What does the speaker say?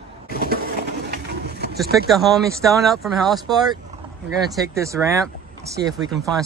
Just picked the homie Stone up from Hellspark. We're gonna take this ramp, see if we can find